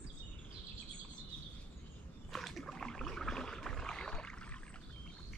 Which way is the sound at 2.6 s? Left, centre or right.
Centre.